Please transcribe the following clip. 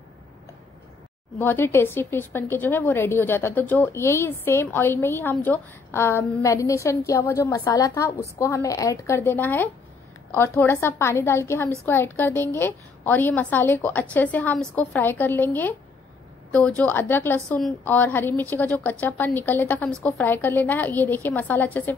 बहुत ही tasty fish बन के जो है वो रेडी हो जाता है। तो जो यही सेम ऑयल में ही हम जो मैरिनेशन किया हुआ जो मसाला था उसको हमें ऐड कर देना है और थोड़ा सा पानी डाल के हम इसको ऐड कर देंगे और ये मसाले को अच्छे से हम इसको फ्राई कर लेंगे। तो जो अदरक लहसुन और हरी मिर्ची का जो कच्चापन निकलने तक हम इसको फ्राई कर लेना है। ये देखिए मसाला अच्छे से।